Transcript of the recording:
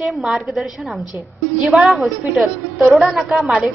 मार्गदर्शन आमचे. जिव्हाळा हॉस्पिटल, तरोडा नाका, मालेगाव.